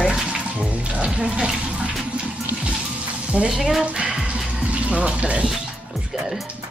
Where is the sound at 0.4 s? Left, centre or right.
Right.